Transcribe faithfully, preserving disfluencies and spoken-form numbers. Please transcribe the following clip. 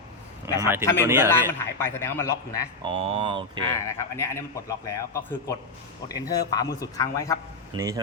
อ๋อหมายถึง ถ้าเมนู ตัวนี้เหรอพี่ ด้านล่างมันหายไปแสดงว่ามันล็อกอยู่นะ อ๋อโอเค อ่านะครับอันเนี้ยอันนี้มันปลดล็อกแล้วก็คือกดกด enter ขวามือสุดค้างไว้ครับ อันนี้ใช่ไหม